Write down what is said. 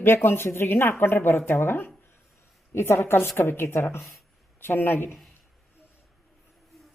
ಬೇಕು ಅನ್ಸಿದ್ರಿಗಿನ್ನ ಹಾಕ್ಕೊಂಡ್ರೆ ಬರುತ್ತೆ. ಅವಾಗ ಈ ಥರ ಕಲಿಸ್ಕೋಬೇಕು, ಈ ಥರ ಚೆನ್ನಾಗಿ.